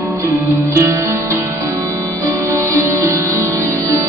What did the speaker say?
(no speech)